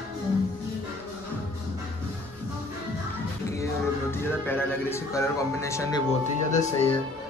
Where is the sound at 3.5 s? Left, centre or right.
Centre.